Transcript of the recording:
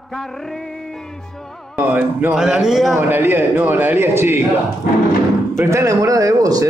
No, Analía. No, Analía es chica. Pero está enamorada de vos, ¿eh?